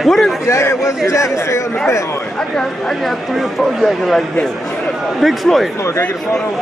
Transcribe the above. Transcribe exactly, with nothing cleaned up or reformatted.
What is Jacket? What does the jacket say on the back? I got I got three or four jackets like this. Big Floyd. Floyd, can I get a photo?